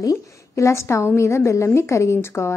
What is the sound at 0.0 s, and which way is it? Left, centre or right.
Speech, left.